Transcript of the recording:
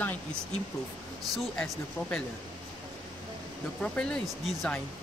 Design is improved so as the propeller. The propeller is designed